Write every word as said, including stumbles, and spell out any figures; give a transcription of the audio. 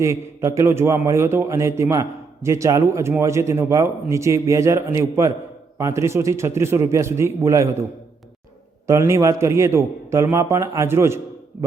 તે ટકેલો જોવા મળ્યો હતો અને તેમાં જે ચાલુ અજમો હોય છે તેનો ભાવ નીચે બે હજાર અને ઉપર પાંત્રીસોથી છત્રીસો રૂપિયા સુધી બોલાયો હતો. તલની વાત કરીએ તો તલમાં પણ આજરોજ.